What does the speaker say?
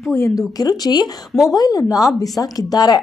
ಎಂದು ಕಿರುಚಿ ಮೊಬೈಲ್ ಅನ್ನ ಬಿಸಾಕಿದ್ದಾರೆ.